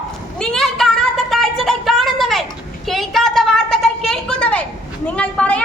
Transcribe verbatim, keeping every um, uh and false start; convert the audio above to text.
നിങ്ങൾ കാണാത്ത കാഴ്ചകൾ കാണുന്നവൻ, കേൾക്കാത്ത വാർത്തകൾ കേൾക്കുന്നവൻ, നിങ്ങൾ പറയാ.